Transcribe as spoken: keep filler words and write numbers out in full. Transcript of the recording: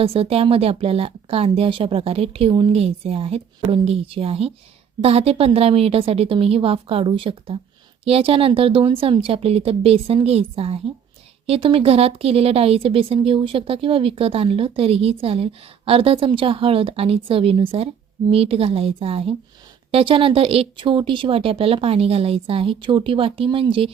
तसं त्यामध्ये आपल्याला कांदे अशा प्रकारे ठेवून घ्यायचे आहेत, काढून घ्यायचे आहे. दहा ते पंधरा मिनिटासाठी तुम्ही ही वाफ काढू शकता. याच्यानंतर दोन चमचे आपल्याला इथं बेसन घ्यायचं आहे. हे तुम्ही घरात केलेल्या डाळीचं बेसन घेऊ शकता किंवा विकत आणलं तरीही चालेल. अर्धा चमचा हळद आणि चवीनुसार मीठ घालायचं आहे. त्याच्यानंतर एक छोटीशी वाटी आपल्याला पाणी घालायचं आहे. छोटी वाटी म्हणजे.